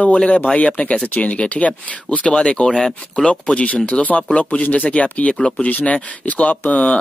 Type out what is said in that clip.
बोलेगा भाई आपने कैसे चेंज किया, ठीक है। उसके बाद एक और है क्लॉक पोजीशन। तो दोस्तों आप क्लॉक पोजीशन, जैसे कि आपकी ये क्लॉक पोजीशन है, इसको आप